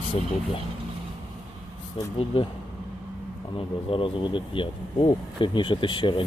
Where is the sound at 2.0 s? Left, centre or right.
Left.